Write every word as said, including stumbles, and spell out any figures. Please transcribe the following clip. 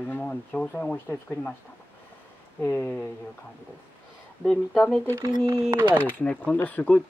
いうものに挑戦をして作りましたと、えー、いう感じです。で、見た目的にはですね、こんなすごい。